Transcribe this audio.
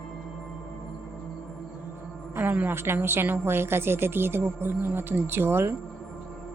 আমার মশলা মেশানো হয়ে গেছে, এতে দিয়ে দেবো পরিমাণ মতন জল।